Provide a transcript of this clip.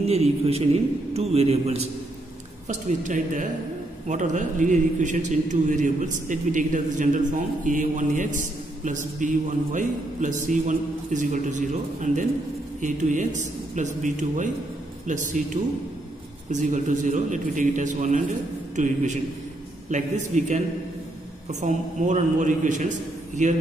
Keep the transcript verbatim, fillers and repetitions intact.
Linear equation in two variables. First we try the what are the linear equations in two variables. Let me take it as the general form, a one x plus b one y plus c one is equal to zero, and then a two x plus b two y plus c two is equal to zero. Let me take it as one and two equation. Like this we can perform more and more equations. Here.